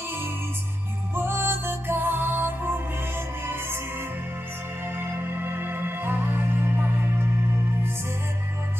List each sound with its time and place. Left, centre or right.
1.1 s music: right
4.8 s music: right